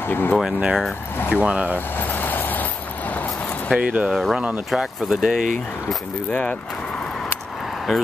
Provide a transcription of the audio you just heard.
You can go in there if you want to pay to run on the track for the day. You can do that. There's